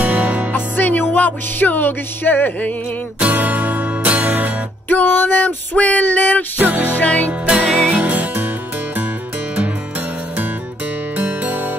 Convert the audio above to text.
I seen you out with Sugar Shane, doing them sweet little Sugar Shane things.